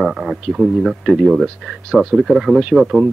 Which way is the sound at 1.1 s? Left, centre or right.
Centre.